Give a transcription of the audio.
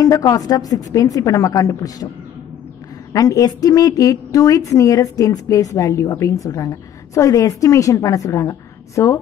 The cost of six pens இப்போ நம்ம கண்டுபிடிச்சிட்டோம். And estimate it to its nearest tens place value அப்படின்னு சொல்கிறாங்க. ஸோ இதை எஸ்டிமேஷன் பண்ண சொல்கிறாங்க. ஸோ